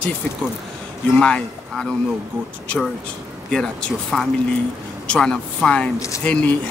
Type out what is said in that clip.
Difficult. You might, I don't know, go to church, get at your family, trying to find any.